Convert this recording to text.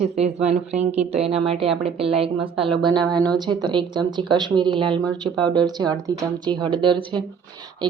Schezwan frankie, તો એના માટે આપણે પહેલાં એક મસાલો બનાવવાનો છે. તો 1 ચમચી કશ્મીરી લાલ મરચું પાવડર છે, અડધી ચમચી હળદર છે, 1